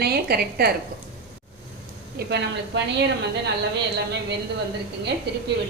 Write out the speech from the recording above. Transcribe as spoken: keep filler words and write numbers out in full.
கரெக்டாக இருக்கும். இப்போ நம்மளுக்கு பணியாரம் வந்து நல்லாவே எல்லாமே வெந்து வந்திருக்குங்க. திருப்பி.